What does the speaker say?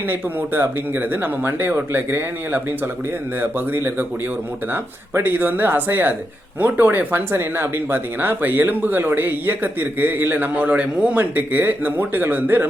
இணைப்பு மூட்டு அப்படிங்கிறது நம்ம மண்டையோட்டில் கிரேனியல் அப்படின்னு சொல்லக்கூடிய இந்த பகுதியில் இருக்கக்கூடிய ஒரு மூட்டு தான். பட் இது வந்து அசையாது. மூட்டோடைய ஃபங்க்ஷன் என்ன அப்படின்னு பார்த்தீங்கன்னா, இப்போ எலும்புகளுடைய இயக்கத்திற்கு இல்லை நம்மளுடைய மூவ்மெண்ட்டுக்கு இந்த மூட்டுகள் வந்து